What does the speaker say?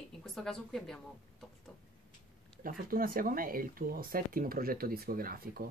In questo caso qui abbiamo tolto. La fortuna sia con me è il tuo settimo progetto discografico.